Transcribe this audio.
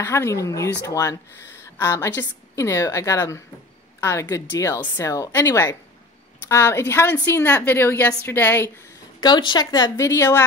I haven't even used one. I just, you know, I got them at a good deal. So anyway, if you haven't seen that video yesterday, go check that video